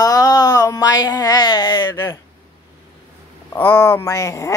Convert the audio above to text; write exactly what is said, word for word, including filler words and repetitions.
Oh, my head. Oh, my head.